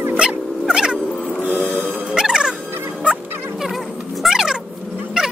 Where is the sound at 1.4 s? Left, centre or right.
Right.